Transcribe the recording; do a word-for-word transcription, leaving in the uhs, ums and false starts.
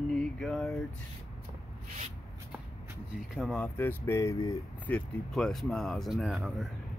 Knee guards. You come off this baby at fifty plus miles an hour.